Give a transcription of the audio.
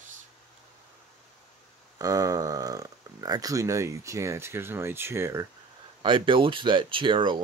Actually, no, you can't, because of my chair. I built that chair a